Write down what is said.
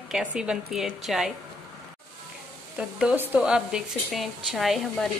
कैसी बनती है चाय। तो दोस्तों आप देख सकते हैं चाय हमारी।